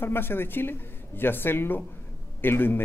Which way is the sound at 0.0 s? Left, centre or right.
Left.